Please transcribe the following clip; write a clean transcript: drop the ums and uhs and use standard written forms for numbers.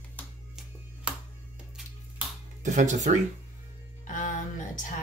Defensive 3. Attack.